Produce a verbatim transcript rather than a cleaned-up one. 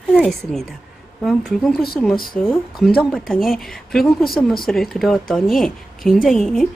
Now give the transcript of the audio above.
하나 있습니다. 그럼 붉은 코스모스, 검정 바탕에 붉은 코스모스를 그렸더니 굉장히